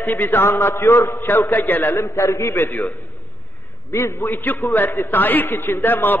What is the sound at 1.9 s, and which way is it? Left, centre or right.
Speech, left.